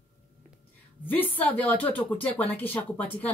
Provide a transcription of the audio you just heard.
Visa vya watoto kutekwa na kisha kupatikana.